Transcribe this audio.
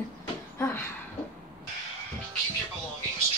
Keep your belongings.